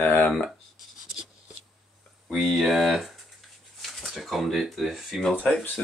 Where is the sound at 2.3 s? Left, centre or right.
Centre.